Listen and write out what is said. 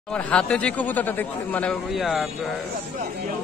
আমার হাতে যে কবুতরটা দেখতে মানে ইয়া।